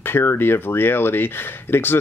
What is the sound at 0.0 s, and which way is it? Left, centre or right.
Speech, left.